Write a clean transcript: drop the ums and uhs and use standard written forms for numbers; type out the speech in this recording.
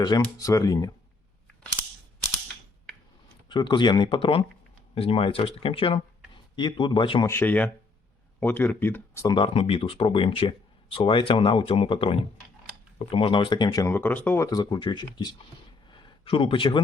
Режим сверління. Швидкоз'ємний патрон знімається ось таким чином. І тут бачимо, ще є отвір під стандартну біту. Спробуємо, чи сховається вона у цьому патроні. Тобто можна ось таким чином використовувати, закручуючи якісь шурупи чи гвинти.